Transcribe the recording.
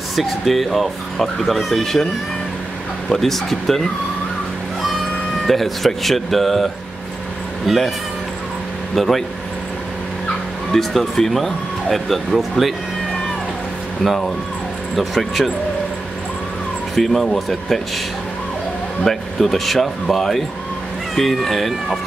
6th day of hospitalization for this kitten that has fractured the right distal femur at the growth plate. Now the fractured femur was attached back to the shaft by pin and of